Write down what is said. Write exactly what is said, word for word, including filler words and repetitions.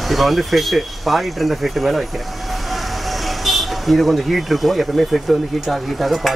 இப்போ வந்து ஃபெட்டு பாடிட்டு இருந்த ஃபெட்டு மேலே வைக்கிறேன். இது கொஞ்சம் ஹீட் இருக்கும். எப்பவுமே ஃபெட்டு வந்து ஹீட் ஆக ஹீட் ஆக.